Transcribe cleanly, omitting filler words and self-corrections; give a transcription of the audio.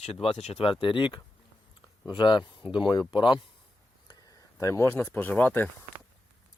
2024 рік. Вже, думаю, пора. Та й можна споживати.